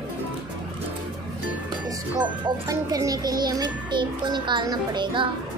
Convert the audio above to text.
इसको ओपन करने के लिए हमें टेप को निकालना पड़ेगा।